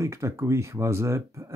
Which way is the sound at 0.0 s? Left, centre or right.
Right.